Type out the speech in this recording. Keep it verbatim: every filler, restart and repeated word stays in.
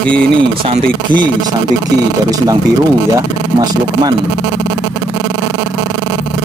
Ini Santigi, Santigi dari Sendang Biru ya, Mas Lukman.